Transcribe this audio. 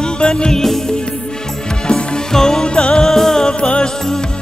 ꯕꯅꯤ ꯀꯧꯗꯕꯁꯨ꯫